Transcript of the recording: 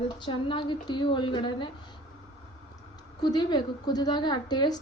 ಅದು ಚೆನ್ನಾಗಿ ಟೀ ಒಳಗಡೆ ಕುದಿಬೇಕು. ಕುದಿದಾಗ ಆ ಟೇಸ್ಟ್.